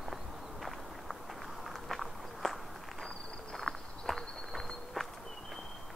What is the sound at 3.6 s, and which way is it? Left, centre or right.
Walk, centre.